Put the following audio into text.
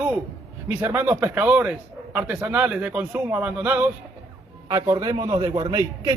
Mis hermanos pescadores artesanales de consumo abandonados, acordémonos de Huarmey. ¿Qué